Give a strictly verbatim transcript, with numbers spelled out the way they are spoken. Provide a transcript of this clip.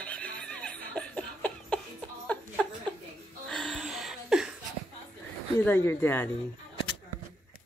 You like your daddy.